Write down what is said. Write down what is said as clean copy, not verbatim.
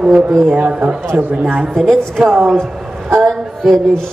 Will be out October 9th, and it's called Unfinished.